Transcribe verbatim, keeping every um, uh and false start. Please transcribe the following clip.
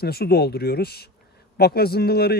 Su dolduruyoruz. Bakla zındıları.